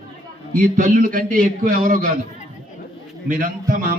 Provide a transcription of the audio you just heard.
ఈ తల్లుల కంటే ఎక్కువ ఎవరో కాదు, మీరంతా మా.